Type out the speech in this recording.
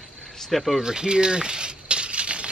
Step over here.